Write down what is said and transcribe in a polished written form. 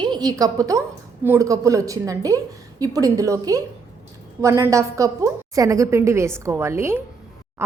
ఈ కప్పుతో 3 కప్పులు వచ్చిందండి. ఇప్పుడు ఇందులోకి 1.5 కప్పు శనగపిండి వేసుకోవాలి.